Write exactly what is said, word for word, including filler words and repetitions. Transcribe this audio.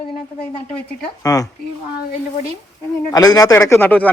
ഇതിനകത്ത് തൈ നട്ട് വെച്ചിട്ട് ആ. ഈ ആ, എല്ലുപൊടിയും ഇങ്ങനെ അല്ല, ഇതിനകത്ത് ഇടയ്ക്ക് നട്ടു വെച്ച്.